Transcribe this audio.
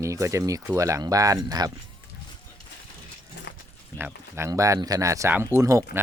นี้ก็จะมีครัวหลังบ้านนะครับ หลังบ้านขนาด3คูณ6นะ